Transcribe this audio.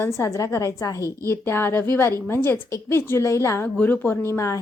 साजरा करायचा आहे. येत्या रविवारी म्हणजेच 21 जुलैला गुरुपौर्णिमा आहे.